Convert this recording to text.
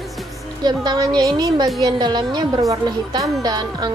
Jam tangannya ini bagian dalamnya berwarna hitam dan